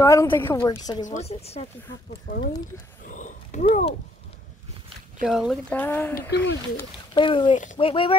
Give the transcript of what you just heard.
I don't think it works anymore. Was it snapped in half before when you just... Bro! Yo, look at that. Look at it. Wait, wait, wait, wait, wait, wait.